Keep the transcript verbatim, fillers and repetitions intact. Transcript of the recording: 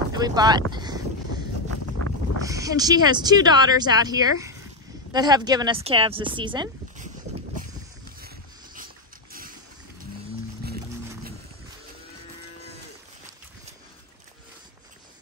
That we bought. And she has two daughters out here that have given us calves this season.